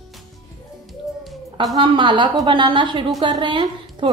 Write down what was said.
अब हम माला को बनाना शुरू कर रहे हैं।